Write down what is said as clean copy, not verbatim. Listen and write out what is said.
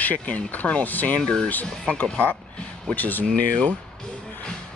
Chicken Colonel Sanders Funko Pop, which is new.